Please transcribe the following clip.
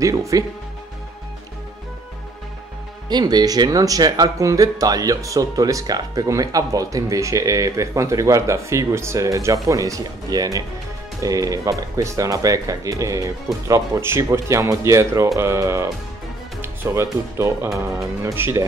Di Rufy. Invece non c'è alcun dettaglio sotto le scarpe, come a volte invece per quanto riguarda figures giapponesi avviene. E vabbè, questa è una pecca che purtroppo ci portiamo dietro, soprattutto in Occidente.